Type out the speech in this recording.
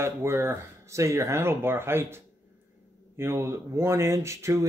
Where, say, your handlebar height, you know, 1 inch, 2